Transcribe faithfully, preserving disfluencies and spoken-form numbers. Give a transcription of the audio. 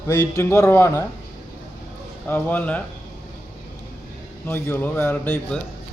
വെയിറ്റും കുറവാണ്. അതുപോലെ തന്നെ നോക്കിയോളൂ, വേറെ ടൈപ്പ്.